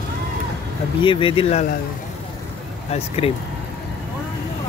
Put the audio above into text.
अब ये वेदिल लाला आइसक्रीम।